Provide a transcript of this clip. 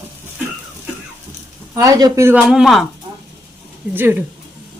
Hi చెప్పు. ఇదిగో అమ్మమ్మ, ఇది చూడు.